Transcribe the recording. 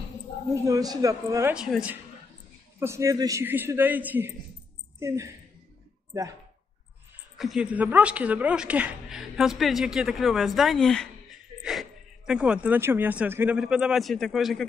Нужно вот сюда поворачивать, последующих и сюда идти. Да. Какие-то заброшки, заброшки. Там спереди какие-то клевые здания. Так вот, на чем я остановилась? Когда преподаватель такой же, как